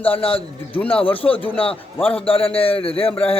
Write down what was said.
જૂના વર્ષો જૂના વારસદારોને રેમ રહે.